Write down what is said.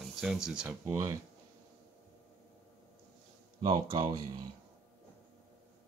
这样子才不会落高兴。